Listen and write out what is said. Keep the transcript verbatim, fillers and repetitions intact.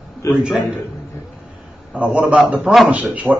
Rejected. Uh, what about the promises? What